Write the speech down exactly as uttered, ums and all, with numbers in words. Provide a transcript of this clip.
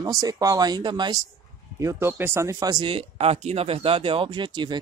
Não sei qual ainda, mas eu estou pensando em fazer aqui, na verdade, é o objetivo, é.